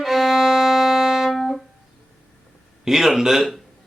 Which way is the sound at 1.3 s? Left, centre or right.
Centre.